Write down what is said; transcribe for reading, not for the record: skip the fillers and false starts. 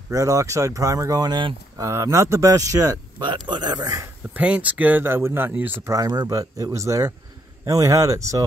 Red oxide primer going in. Not the best shit, but whatever. The paint's good. I would not use the primer, but it was there. And we had it, so.